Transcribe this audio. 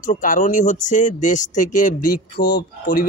কারণই হচ্ছে দেশ থেকে বৃক্ষ পরিবেশ।